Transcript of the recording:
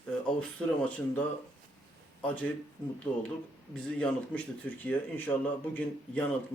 Avusturya maçında acayip mutlu olduk. Bizi yanıltmıştı Türkiye. İnşallah bugün yanıltmaz.